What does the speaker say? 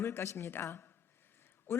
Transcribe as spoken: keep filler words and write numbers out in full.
것입니다.